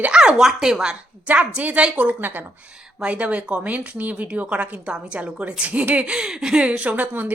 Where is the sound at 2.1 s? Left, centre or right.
Right.